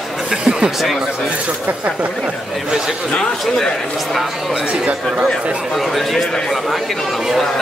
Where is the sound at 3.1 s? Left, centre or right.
Centre.